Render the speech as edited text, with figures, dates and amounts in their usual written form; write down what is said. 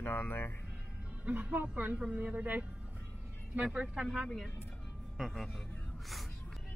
On there. My popcorn from the other day. It's my first time having it.